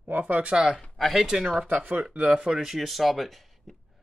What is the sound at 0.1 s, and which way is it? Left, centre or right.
Speech, right.